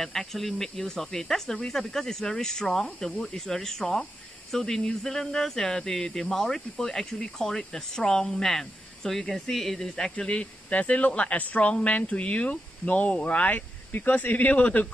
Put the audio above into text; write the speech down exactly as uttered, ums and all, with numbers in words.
Actually make use of it. That's the reason, because it's very strong. The wood is very strong. So the New Zealanders, uh, the, the Maori people actually call it the strong man. So you can see it is actually, does it look like a strong man to you? No, right? Because if you were to